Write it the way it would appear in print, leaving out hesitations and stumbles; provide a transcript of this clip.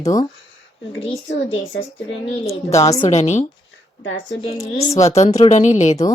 Greece దేశస్థుడని లేదు, దాసుడని, దాసుడని, స్వతంత్రుడని లేదు.